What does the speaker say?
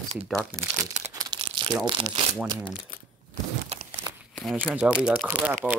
See darkness. I can open this with one hand. And it turns out we got crap all